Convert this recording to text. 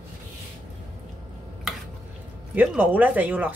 如果冇咧，就要落。